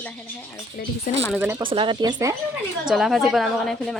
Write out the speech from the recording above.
লাহে লাহে। আৰু এইফালে দেখিছেনে, মানুহজনে পচলা কাটি আছে জ্বলা ভাজি বনাবৰ কাৰণে। এইফালে।